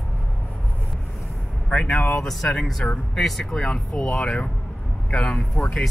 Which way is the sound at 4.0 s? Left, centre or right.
Centre.